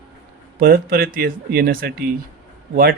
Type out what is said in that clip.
परत परत येण्यासाठी वाट.